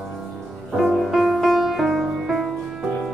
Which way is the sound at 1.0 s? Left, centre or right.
Centre.